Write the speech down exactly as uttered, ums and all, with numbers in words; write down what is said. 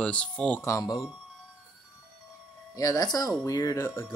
Was full comboed. Yeah, that's a weird uh,